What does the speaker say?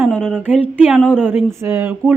நான் ஒரு ஹெல்த்தியான ஒரு ரிங்ஸ் கூல்.